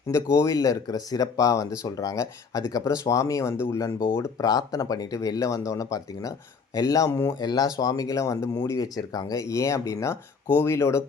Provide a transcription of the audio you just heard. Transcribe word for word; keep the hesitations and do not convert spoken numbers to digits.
இந்த கோவிலில் இருக்கிற சிறப்பாக வந்து சொல்கிறாங்க. அதுக்கப்புறம் சுவாமியை வந்து உள்ளன்போடு பிரார்த்தனை பண்ணிவிட்டு வெளில வந்தோன்னே பார்த்தீங்கன்னா எல்லா மூ எல்லா சுவாமிகளும் வந்து மூடி வச்சுருக்காங்க. ஏன் அப்படின்னா கோவிலோட.